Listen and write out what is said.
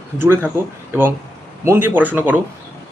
জুড়ে থাকো এবং মন দিয়ে পড়াশোনা করো।